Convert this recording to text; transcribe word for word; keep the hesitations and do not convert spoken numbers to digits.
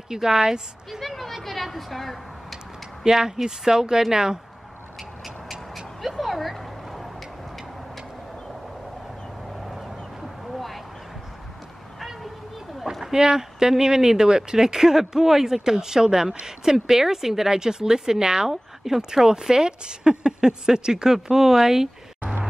You guys. He's been really good at the start. Yeah, he's so good now. Move forward. Good boy. I don't even need the whip. Yeah, doesn't even need the whip today. Good boy. He's like, don't show them. It's embarrassing that I just listen now. You don't throw a fit. Such a good boy.